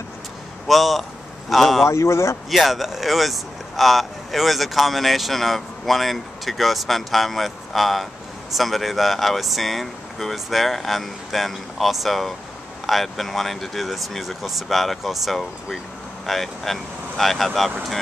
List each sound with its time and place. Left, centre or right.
0.7 s speech: centre
1.9 s speech: left
2.5 s speech: centre